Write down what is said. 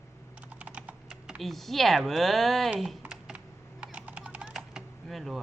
ไอ้เหี้ยเว้ย ไม่รู้.